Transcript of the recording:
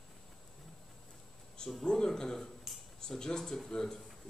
So Brunner kind of suggested that